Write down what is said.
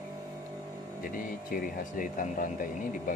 Jadi ciri khas jahitan rantai ini di